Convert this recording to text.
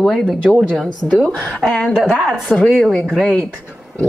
Way the Georgians do, and that's really great.